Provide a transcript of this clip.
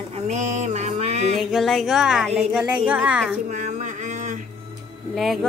Ame, mama. Lego, lego ah. Lego, lego ah. Kasi mama ah. Lego.